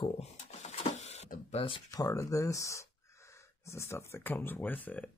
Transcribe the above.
Cool. The best part of this is the stuff that comes with it.